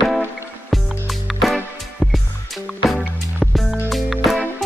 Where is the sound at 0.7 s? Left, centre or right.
Centre.